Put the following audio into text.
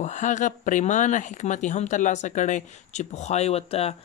هغه پریمانه حکمت یې هم ترلاسه کړی چې پخوا یې ورته.